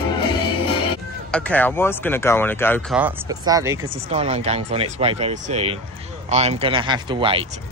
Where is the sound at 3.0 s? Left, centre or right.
Centre.